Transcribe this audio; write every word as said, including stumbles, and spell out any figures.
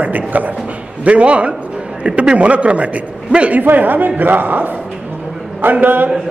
Color. They want it to be monochromatic. Well, if I have a graph and uh,